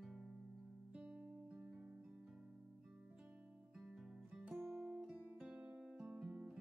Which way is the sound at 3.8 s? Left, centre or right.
Centre.